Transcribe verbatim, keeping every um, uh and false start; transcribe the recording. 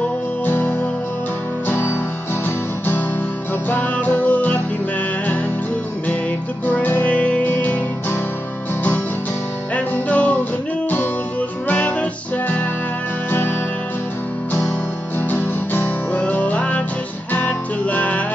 About a lucky man who made the grade. And though the news was rather sad, well, I just had to laugh.